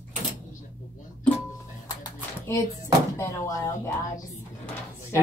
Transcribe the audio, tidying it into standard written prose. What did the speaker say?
It's been a while, Gags.